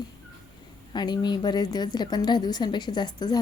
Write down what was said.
आणि मी बरेच दिवस झाले, 15 दिवसांपेक्षा जास्त झाले.